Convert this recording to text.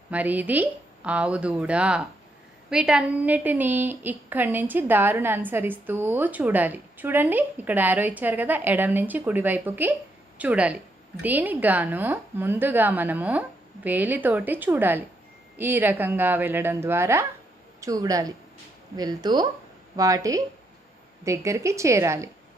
మరి ఇది ఆవు దూడ. వీటన్నిటినీ ఇక్కడి నుంచి దారుని అనుసరిస్తూ చూడాలి. చూడండి, ఇక్కడ యారో ఇచ్చారు కదా, ఎడం నుంచి కుడివైపుకి చూడాలి. దీనికి గాను ముందుగా మనము వేలితోటి చూడాలి. ఈ రకంగా వెళ్ళడం ద్వారా చూడాలి. వెళ్తూ వాటి దగ్గరికి చేరాలి.